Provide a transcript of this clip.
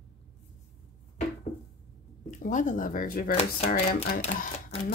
Why the Lovers reverse? Sorry, I'm